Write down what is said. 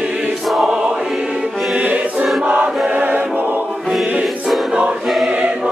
いつまでもいつの日も。